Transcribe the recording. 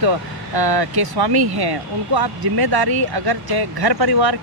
के स्वामी हैं, उनको आप जिम्मेदारी अगर चाहे घर परिवार।